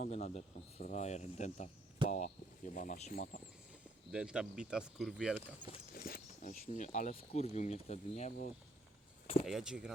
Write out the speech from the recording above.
Nogę nadepnął, frajer, dęta pała, jebana szmata. Denta bita skurwielka. Już mnie, ale wkurwił mnie wtedy, nie? Bo A ja dzisiaj gram.